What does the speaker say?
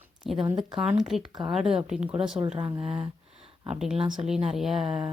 இதை வந்து கான்க்ரீட் காடு அப்படின்னு கூட சொல்கிறாங்க அப்படின்லாம் சொல்லி நிறைய.